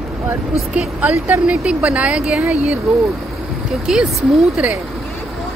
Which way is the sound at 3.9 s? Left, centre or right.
Centre.